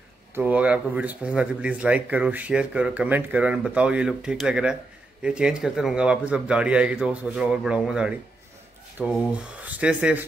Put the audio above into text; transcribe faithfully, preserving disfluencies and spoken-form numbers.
तो अगर आपको वीडियोस पसंद आती है प्लीज़ लाइक करो, शेयर करो, कमेंट करो एंड बताओ ये लुक ठीक लग रहा है। ये चेंज करते रहूँगा वापस, अब दाढ़ी आएगी तो सोच रहा हूँ और बढ़ाऊँगा दाढ़ी। तो स्टे सेफ।